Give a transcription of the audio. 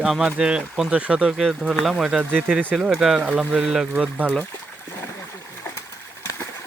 আমার যে 50 শতকে ধরলাম ওইটা G3 ছিল, এটা আলহামদুলিল্লাহ গ্রোথ ভালো।